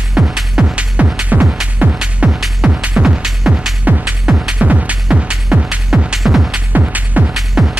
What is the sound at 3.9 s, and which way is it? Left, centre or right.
Music, centre.